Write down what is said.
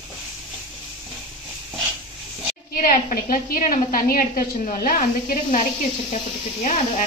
கீரை ஆட் பண்ணிக்கலாம். கீரை நம்ம தண்ணியாக எடுத்து வச்சிருந்தோம்ல, அந்த கீரைக்கு நறுக்கி வச்சிருக்கேன் குட்டி குட்டியாக, அதை.